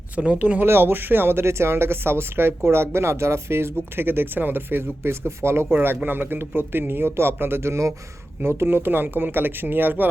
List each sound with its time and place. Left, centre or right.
0.2 s speech: right
0.6 s speech: right
6.1 s speech: right
8.4 s speech: right